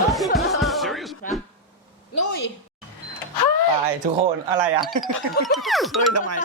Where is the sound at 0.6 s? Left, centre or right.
Centre.